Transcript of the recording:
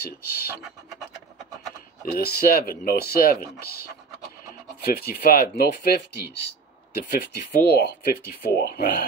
There's a 7, no sevens. 55, no 50s. The 54, 54.